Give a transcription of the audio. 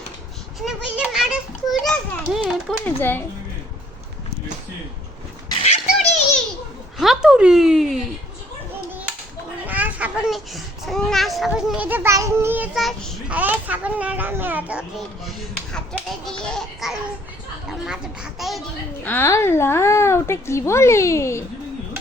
এখানে বললে মানুষ পুড়ে যায়। হ্যাঁ, পড়ে যায়। হাতুড়ি। হাতুড়ি। না সাবান, না সাবান নিয়ে বাড়ি নিয়ে যায়। আরে সাবান আর আমি হাতুড়ি দিয়ে কাল মাছ ভাতাই দিই। আল্লাহ, ওটা কি বলে?